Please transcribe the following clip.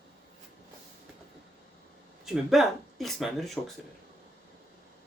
Şimdi ben X-Men'leri çok severim.